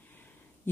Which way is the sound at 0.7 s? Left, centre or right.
Left.